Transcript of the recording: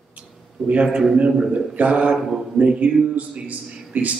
But we have to remember that God will may use these